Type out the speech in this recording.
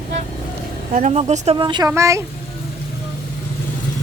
Ano mo gusto mong siomay?